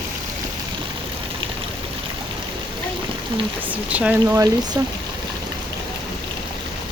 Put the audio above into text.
Так, звичайно, Аліса.